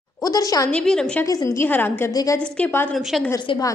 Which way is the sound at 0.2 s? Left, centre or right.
Left.